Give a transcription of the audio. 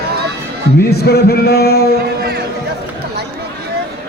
Miss করে ফেললো।